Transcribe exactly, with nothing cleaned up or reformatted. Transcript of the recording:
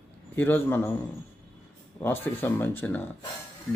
ఈరోజు మనం వాస్తుకు సంబంధించిన.